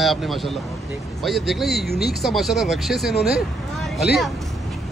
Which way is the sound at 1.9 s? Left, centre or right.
Left.